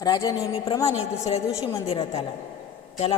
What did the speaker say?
राजा नेहमीप्रमाणे दुसऱ्या दिवशी मंदिरात आला. त्याला.